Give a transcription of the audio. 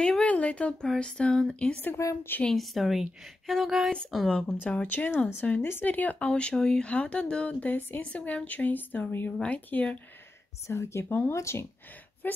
Favorite little person Instagram chain story. Hello guys and welcome to our channel. So in this video I will show you how to do this Instagram chain story right here, so keep on watching. First